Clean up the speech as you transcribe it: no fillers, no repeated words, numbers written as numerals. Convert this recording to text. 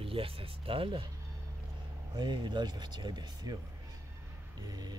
Lierre s'installe. Oui, là je vais retirer bien sûr les